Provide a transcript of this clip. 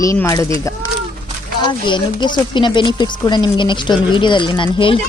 Clean ಮಾಡೋದೀಗ. ಹಾಗೆ ನುಗ್ಗೆ ಸೊಪ್ಪಿನ ಬೆನಿಫಿಟ್ಸ್ ಕೂಡ ನಿಮಗೆ ನೆಕ್ಸ್ಟ್ ಒಂದು ವಿಡಿಯೋದಲ್ಲಿ ನಾನು ಹೇಳ್ತೀನಿ.